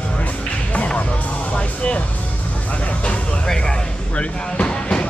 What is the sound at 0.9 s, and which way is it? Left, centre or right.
Music, left.